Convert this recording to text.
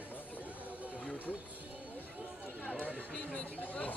YouTube.